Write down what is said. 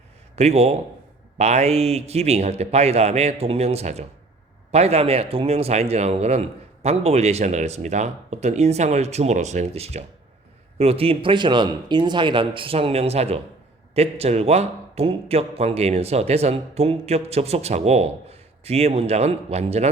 그리고 by giving 할 때 by 다음에 동명사죠. by 다음에 동명사 ing 나오는 거는 방법을 예시한다 그랬습니다. 어떤 인상을 줌으로써 이런 뜻이죠. 그리고 the impression은 인상이란 추상명사죠. that절과 동격 관계이면서 that은 동격 접속사고 뒤에 문장은 완전한.